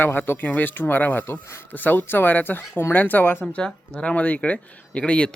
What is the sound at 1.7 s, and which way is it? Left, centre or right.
Speech, left.